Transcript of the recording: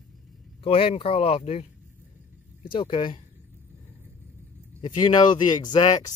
Go ahead and crawl off, dude. It's okay. If you know the exact